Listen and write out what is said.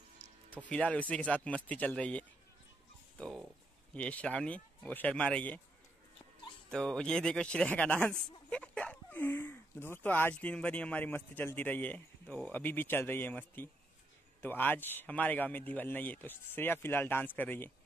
तो फिलहाल उसी के साथ मस्ती चल रही है। तो ये श्रावणी वो शर्मा रही है। तो ये देखो श्रेया का डांस। दोस्तों आज दिन भर ही हमारी मस्ती चलती रही है, तो अभी भी चल रही है मस्ती। तो आज हमारे गांव में दिवाली नहीं है, तो श्रेया फिलहाल डांस कर रही है।